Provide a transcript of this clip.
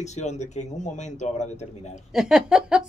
De que en un momento habrá de terminar.